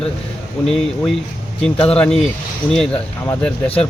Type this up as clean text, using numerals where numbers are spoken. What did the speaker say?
উনি ওই চিন্তাধারা নিয়ে উনি আমাদের দেশের।